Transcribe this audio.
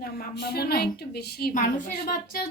না, মাম্মা মনে হয় একটু বেশি মানুষের বাচ্চা।